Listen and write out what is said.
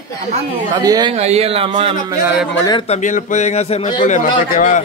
Está bien, ahí en la de moler también lo pueden hacer, no hay problema, porque va.